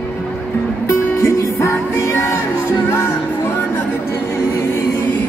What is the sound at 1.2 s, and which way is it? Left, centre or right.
Music, left.